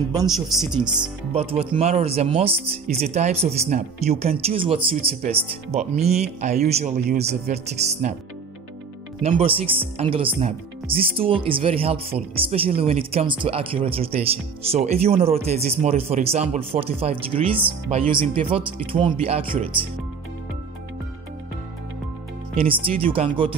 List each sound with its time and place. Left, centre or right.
0.1 s speech: centre
1.3 s speech: centre
9.2 s speech: centre
22.6 s speech: centre